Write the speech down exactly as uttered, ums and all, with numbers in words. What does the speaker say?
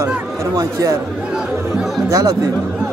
Kene mo chair. Jala tin.